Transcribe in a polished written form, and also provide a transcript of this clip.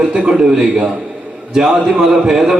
ഉയർത്തിക്കൊണ്ടുവരിക, ജാതി മത ഭേദം.